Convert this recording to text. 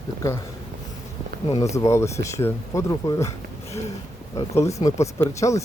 Яка, ну, називалася ще подругою. Колись ми посперечалися.